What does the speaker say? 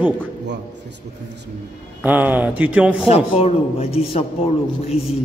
Ouais, Facebook. Ah, tu étais en France. São Paulo, هذه São Paulo, Brésil.